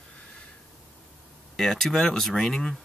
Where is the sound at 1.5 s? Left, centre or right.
Centre.